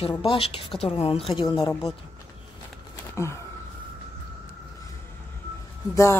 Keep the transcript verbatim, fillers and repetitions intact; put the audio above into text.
Рубашке, в которой он ходил на работу. Да.